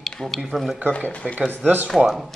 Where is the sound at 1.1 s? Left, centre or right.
Left.